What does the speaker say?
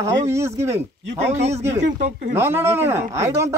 How he is giving? How he is giving? You can talk to him. No. I don't.